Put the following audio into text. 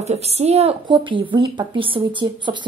Все копии вы подписываете собственноручно.